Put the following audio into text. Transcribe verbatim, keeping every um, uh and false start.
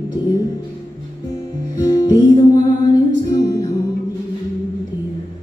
Do you? Be the one who's coming home. Do you?